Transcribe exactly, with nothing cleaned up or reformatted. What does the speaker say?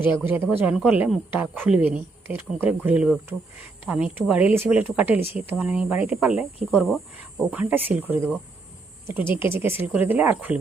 ঘুরিয়ে ঘুরিয়ে দেবো, জয়েন করলে মুখটা আর খুলবে নি। তো এরকম করে ঘুরিয়ে নেবো একটু। তো আমি একটু বাড়িয়ে লিছি বলে একটু কাটিয়ে লিছি, তো মানে আমি বাড়াইতে পারলে কী করবো, ওখানটা সিল করে দেবো, একটু জিঁকে জিঁকে সিল করে দিলে আর খুলবে।